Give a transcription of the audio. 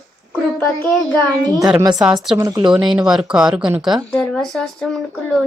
కృపకే గాని ధర్మశాస్త్రమునకు లోనైన వారు కారు గనుక. ధర్మశాస్త్రమునకు.